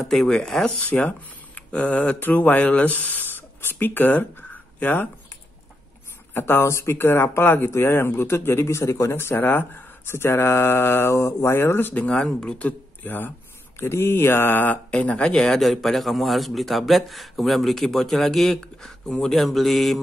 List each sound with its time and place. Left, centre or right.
0.0 s speech: centre
0.7 s speech: left
6.3 s speech: left
11.9 s speech: centre
13.7 s speech: left; by 20.0 s centre